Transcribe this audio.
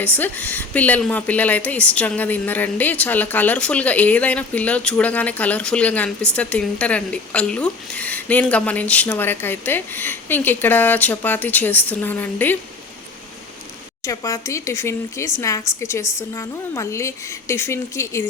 Rice మా పిల్లలు అయితే ఇష్టంగా తిన్నారండి. చాలా కలర్ఫుల్గా, ఏదైనా పిల్లలు చూడగానే కలర్ఫుల్గా కనిపిస్తే తింటారండి వాళ్ళు, నేను గమనించిన వరకు అయితే. ఇంక ఇక్కడ చపాతీ చేస్తున్నానండి. చపాతీ టిఫిన్కి స్నాక్స్కి చేస్తున్నాను. మళ్ళీ టిఫిన్కి ఇది.